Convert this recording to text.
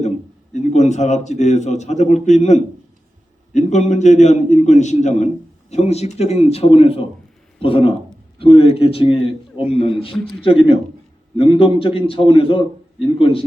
등 인권 사각지대에서 찾아볼 수 있는 인권 문제에 대한 인권 신장은 형식적인 차원에서 벗어나 소외 계층이 없는 실질적이며 능동적인 차원에서 인권